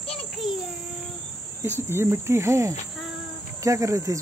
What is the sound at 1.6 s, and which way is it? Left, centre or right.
Cricket, right.